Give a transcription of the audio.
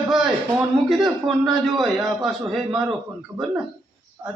ભાઈ, ફોન મૂકી દે, ફોન ના જોવાય. આ પાછો હે મારો ફોન, ખબર ને? આ.